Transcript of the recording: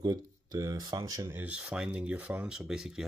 Good function is finding your phone. So basically you